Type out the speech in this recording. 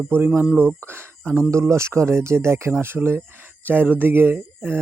পরিমাণ লোক আনন্দ উল্লাস করে যে দেখেন আসলে চারিদিকে।